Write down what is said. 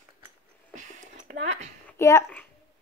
Like that. Yep.